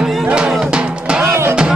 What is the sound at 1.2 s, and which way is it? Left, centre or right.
Music, right.